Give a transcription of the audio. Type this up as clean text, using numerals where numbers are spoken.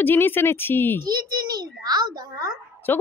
জিনিস এনেছি। কি জিনিস? দাও দাও। চোখ।